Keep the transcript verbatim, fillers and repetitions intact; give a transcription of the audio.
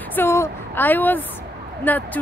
So I was not too.